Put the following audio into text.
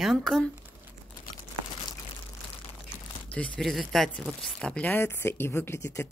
То есть в результате вот вставляется и выглядит это.